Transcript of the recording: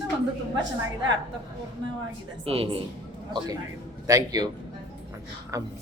ಒಂದು ತುಂಬಾ ಚೆನ್ನಾಗಿದೆ, ಅರ್ಥಪೂರ್ಣವಾಗಿದೆ. ಹ್ಞೂ ಹ್ಞೂ okay, thank you.